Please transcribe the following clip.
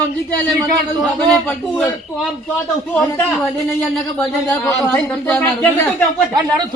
સમજી કે લે, મને તો કશું ખબર નહીં પડતી. તું આમ તો દઉં છું આમ તા. તું અડે નહીં યાર, નકર બળદે દાળ ખોટો હાથ ઉપડી જાય મારો. આ નારો.